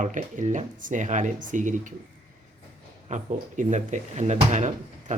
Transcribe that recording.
എല്ലാം സ്നേഹാലയം സ്വീകരിക്കും. അപ്പോൾ ഇന്നത്തെ അന്നദാനം.